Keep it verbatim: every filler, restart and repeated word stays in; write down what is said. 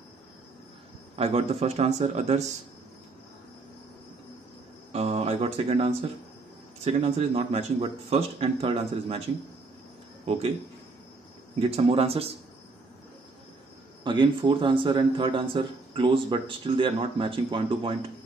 I got the first answer. Others, uh, I got second answer. Second answer is not matching, but first and third answer is matching. Okay, get some more answers. Again, fourth answer and third answer close, but still they are not matching point to point.